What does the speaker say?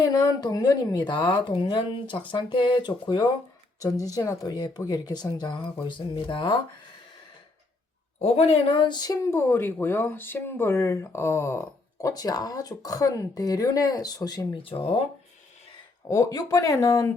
는 동년입니다. 동년 작상태 좋고요. 전진신화도 예쁘게 이렇게 성장하고 있습니다. 5번에는 신불이고요. 신불 꽃이 아주 큰 대륜의 소심이죠. 6번에는